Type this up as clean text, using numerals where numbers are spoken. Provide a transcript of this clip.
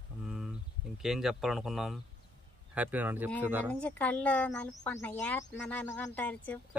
ఇంకేం చెప్పాలనుకున్నాం? హ్యాపీగా అంటే చెప్తారా? నుంచి కళ్ళు నలుపుకుంటున్నా, ఏడుతున్నాను అనుకుంటారు చెప్పు.